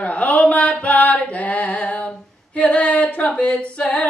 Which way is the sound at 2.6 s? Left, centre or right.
Left.